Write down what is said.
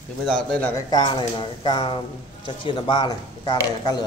Thì bây giờ đây là cái ca này là cái ca cho chia là 3 này, cái ca này là ca lửa.